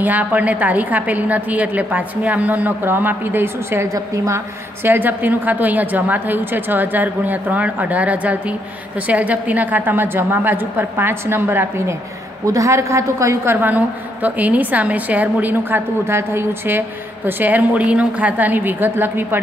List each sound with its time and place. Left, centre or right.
0.0 s a woman's voice: centre; by 4.4 s right
4.8 s a woman's voice: right
12.4 s a woman's voice: right
13.6 s a woman's voice: right